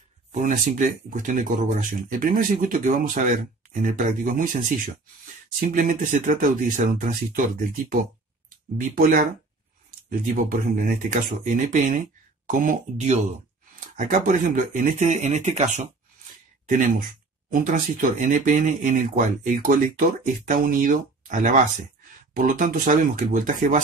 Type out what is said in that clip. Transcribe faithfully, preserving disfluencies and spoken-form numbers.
Por una simple cuestión de corroboración. El primer circuito que vamos a ver en el práctico es muy sencillo. Simplemente se trata de utilizar un transistor del tipo bipolar, del tipo, por ejemplo, en este caso N P N, como diodo. Acá, por ejemplo, en este, en este caso, tenemos un transistor N P N en el cual el colector está unido a la base. Por lo tanto, sabemos que el voltaje base